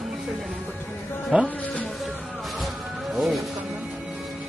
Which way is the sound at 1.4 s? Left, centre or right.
Left.